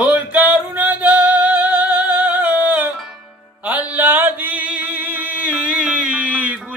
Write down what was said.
ټول کارونه د الله دی.